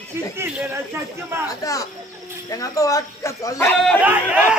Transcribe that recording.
சித்தி இல்லடா, சத்தியமா. அதான் எங்க அக்கா வாக்க சொல்ல. ஏய், ஏய்.